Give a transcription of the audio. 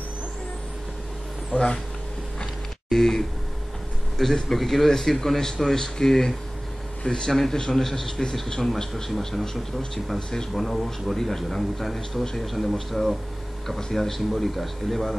Hola. Y es decir, lo que quiero decir con esto es que precisamente son esas especies que son más próximas a nosotros, chimpancés, bonobos, gorilas y orangutanes, todos ellos han demostrado capacidades simbólicas elevadas.